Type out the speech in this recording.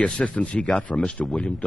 Assistance he got from Mr. William.